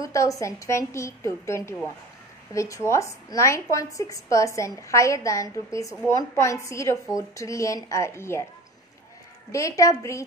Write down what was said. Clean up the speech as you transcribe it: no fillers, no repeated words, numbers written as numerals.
2020 to 21, which was 9.6% higher than rupees 1.04 trillion a year. Data breach.